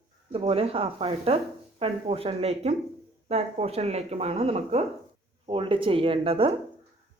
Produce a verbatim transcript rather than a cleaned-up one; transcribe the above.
ഇതുപോലെ ഹാഫായിട്ട് front പോർഷനിലേക്കും back പോർഷനിലേക്കുമാണ് നമുക്ക് fold ചെയ്യേണ്ടത്.